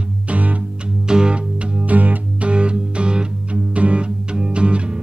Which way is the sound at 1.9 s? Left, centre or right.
Right.